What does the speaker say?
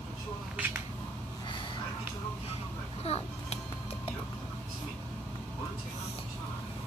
아.